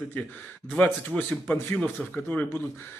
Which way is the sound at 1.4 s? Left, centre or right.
Centre.